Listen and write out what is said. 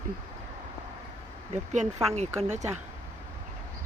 เดี๋ยวเปลี่ยนฝั่งอีกก่อนนะจ้ะ